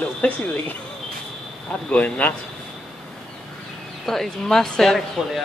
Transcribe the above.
Little pissy leak. I'd go in that. That is massive.